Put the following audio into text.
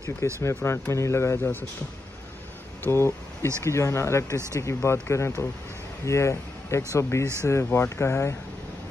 क्योंकि इसमें फ्रंट में नहीं लगाया जा सकता। तो इसकी जो है ना इलेक्ट्रिसिटी की बात करें तो ये 120 वाट का है।